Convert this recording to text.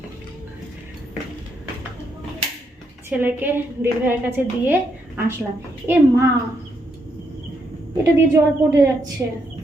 ছেলেকে দিদিভাইয়ের কাছে দিয়ে আসলাম। এ মা, এটা দিয়ে জল পড়ে যাচ্ছে।